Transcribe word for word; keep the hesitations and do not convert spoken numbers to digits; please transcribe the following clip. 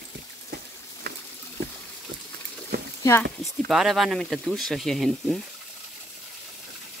Ja, ist die Badewanne mit der Dusche hier hinten.